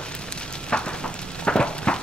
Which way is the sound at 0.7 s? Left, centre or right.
Left.